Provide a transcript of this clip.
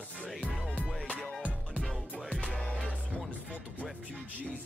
Say no way, y'all, no way, y'all. This one is for the refugees.